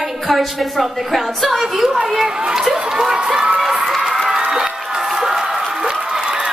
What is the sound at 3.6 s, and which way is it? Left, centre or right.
Run, centre.